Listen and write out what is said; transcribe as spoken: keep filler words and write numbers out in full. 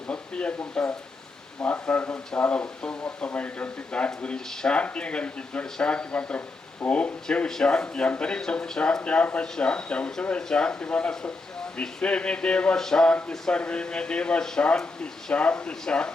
నొప్పియకుండా మాట్లాడడం చాలా ఉత్తమోత్తమైనటువంటి దాని గురించి శాంతిని కల్పించండి. శాంతి మంత్రం ఓం చెవు శాంతి అంతరిక్షం శాంతి ఆప శాంతి ఔషధ శాంతి మనస్సు విశ్వే మే దేవ శాంతి సర్వే మే దేవ శాంతి శాంతి శాంతి.